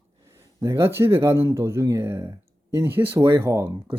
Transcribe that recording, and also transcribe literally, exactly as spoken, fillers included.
내가 집에 가는 도중에, in his way home, 그.